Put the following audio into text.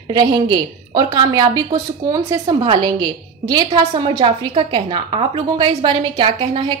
रहेंगे और कामयाबी को सुकून से संभालेंगे। ये था समर जाफरी का कहना। आप लोगों का इस बारे में क्या कहना है?